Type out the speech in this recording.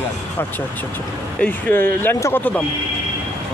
আচ্ছা আচ্ছা আচ্ছা। এই ল্যাংচা কত দাম?